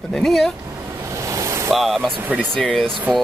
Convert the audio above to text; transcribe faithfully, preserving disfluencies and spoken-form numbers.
In here. Wow, that must be pretty serious for.